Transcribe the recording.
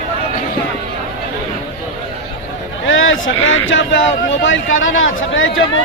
ए, सगळ्यांच्या मोबाईल काढा ना, सगळ्यांच्या.